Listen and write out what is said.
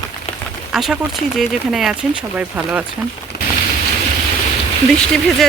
আশা করছি যে যেখানে আছেন সবাই ভালো আছেন। বৃষ্টি ভেজা।